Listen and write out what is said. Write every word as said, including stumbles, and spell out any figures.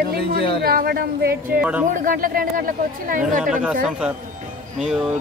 Early morning రావడం, wait చేయడం, మూడు గంటలకు రెండు గంటలకు వచ్చి లైన్ కట్టడం సార్. సార్. మీరు.